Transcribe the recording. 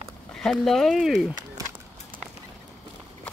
Hello.